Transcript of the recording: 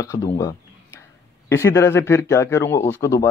रख दूंगा। इसी तरह से फिर क्या करूँगा, उसको दोबारा।